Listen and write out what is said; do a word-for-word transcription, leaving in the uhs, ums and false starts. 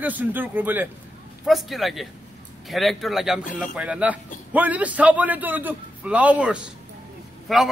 সুন্দৰ কৰিবলৈ ফাৰ্ষ্ট কি লাগে? কেৰেক্টাৰ লাগে। আমি খেলা পাইলা না। হইলে চাবলৈ তো এইটো ফ্লাৱাৰ্ছ।